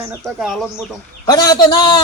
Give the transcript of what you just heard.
નતા કે હાલો જ હું તો. પણ આ તો ના.